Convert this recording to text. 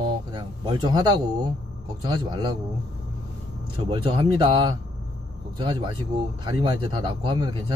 그냥 멀쩡하다고 걱정하지 말라고. 저 멀쩡합니다. 걱정하지 마시고 다리만 이제 다 낫고 하면 괜찮.